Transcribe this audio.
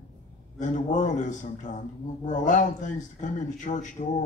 than the world is sometimes. We're allowing things to come in the church door.